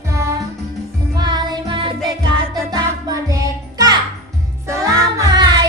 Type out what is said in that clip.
Sekali merdeka tetap merdeka. Selama.